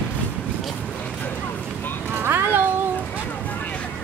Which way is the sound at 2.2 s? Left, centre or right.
Right.